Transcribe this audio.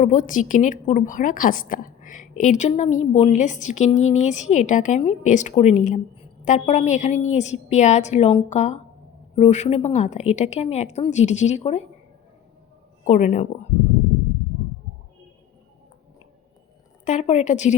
করবো চিকেনের পুরভরা খাস্তা। এর জন্য আমি বোনলেস চিকেন নিয়ে নিয়েছি, এটাকে আমি পেস্ট করে নিলাম। তারপর আমি এখানে নিয়েছি পেঁয়াজ, লঙ্কা, রসুন এবং আদা। এটাকে আমি একদম ঝিরিঝিরি করে করে নেব। তারপর এটা ঝিরি।